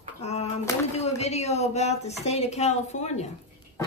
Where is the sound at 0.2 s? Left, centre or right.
Left.